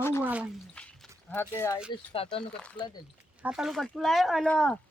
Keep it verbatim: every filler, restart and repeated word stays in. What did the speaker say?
આવું આવવાનું. હા, તે આવી જઈશ. ખાતાનું કટું લાવી દેજો. ખાતાનું કટ્ટું લાવ્યો અને.